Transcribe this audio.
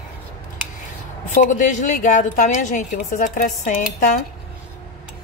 O fogo desligado, tá, minha gente? Vocês acrescentam.